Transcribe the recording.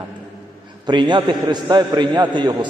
Прийняти Христа і прийняти Його.